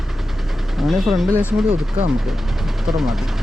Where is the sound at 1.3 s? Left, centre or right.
Centre.